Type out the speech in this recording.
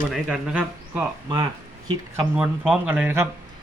ตัวไหนกันนะครับ ก็มาคิดคำนวณพร้อมกันเลยนะครับ